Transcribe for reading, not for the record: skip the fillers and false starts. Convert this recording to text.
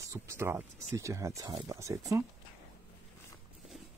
Substrat sicherheitshalber setzen.